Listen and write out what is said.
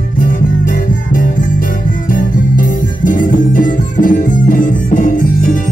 (no speech)